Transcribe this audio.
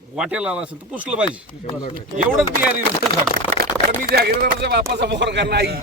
वाटेला आला असेल तर पुसलं पाहिजे. एवढंच मी या निमित्त सांगतो, कारण मी जागीरदाराच्या बापाचा पोरगा नाही.